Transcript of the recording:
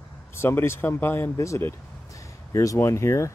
Somebody's come by and visited. Here's one here.